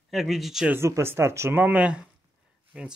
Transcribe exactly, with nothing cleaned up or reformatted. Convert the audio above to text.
Jak widzicie, zupę z tarczy mamy, więc